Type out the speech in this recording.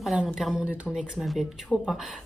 Voilà l'enterrement de ton ex, ma belle, tu vois pas?